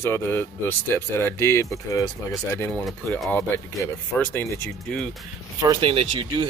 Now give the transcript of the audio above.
These are the steps that I did because, like I said, I didn't want to put it all back together. First thing that you do